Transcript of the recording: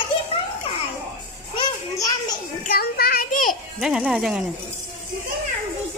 Adik pandai. Ni, dia ambil gambar adik. Janganlah, jangan. Kita nak ambil.